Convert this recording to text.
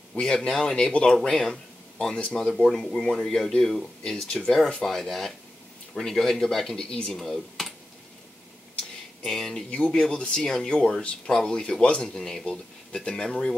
We have now enabled our RAM on this motherboard, and what we want to go do is to verify that. We're going to go ahead and go back into easy mode. And you will be able to see on yours, probably if it wasn't enabled, that the memory